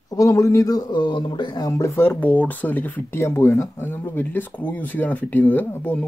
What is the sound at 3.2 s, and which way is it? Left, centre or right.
Speech, left.